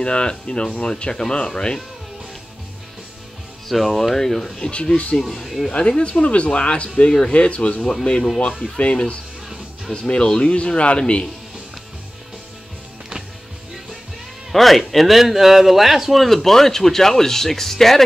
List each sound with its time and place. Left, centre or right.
0.0 s speech: left
3.6 s speech: centre
4.6 s speech: left
5.2 s speech: centre
5.7 s speech: left
7.1 s speech: centre
7.3 s speech: left
7.8 s speech: centre
14.5 s speech: centre